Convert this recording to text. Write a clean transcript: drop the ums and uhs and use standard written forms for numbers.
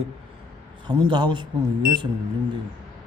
한 번 더 하고 싶으면 yes를 누르면 돼요.